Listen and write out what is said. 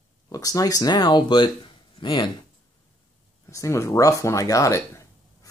Looks nice now, but man, this thing was rough when I got it.